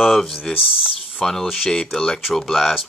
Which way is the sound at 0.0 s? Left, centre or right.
Centre.